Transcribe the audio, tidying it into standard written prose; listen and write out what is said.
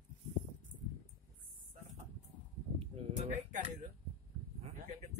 Pakai ikan itu. Ikan kecil.